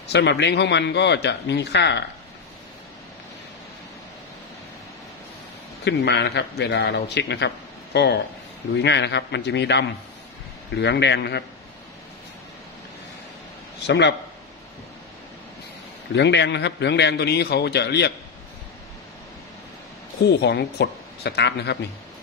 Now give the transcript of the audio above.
สำหรับ range ของมันก็จะมีค่า ขึ้นมานะครับ เวลาเราเช็คนะครับ ก็ดูง่ายนะครับ มันจะมีดำ เหลืองแดงนะครับ สำหรับ เหลืองแดงนะครับ เหลืองแดงตัวนี้เขาจะเรียก คู่ของขดสตาร์ทนะครับนี่